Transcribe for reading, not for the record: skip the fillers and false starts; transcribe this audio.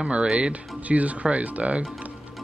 Remoraid. Jesus Christ, dog.